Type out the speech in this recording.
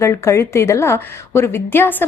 கழுத்து இதெல்லாம் ஒரு வித்தியாச.